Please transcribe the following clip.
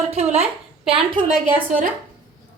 ठेवलाय, पॅन ठेवलाय गॅसवर.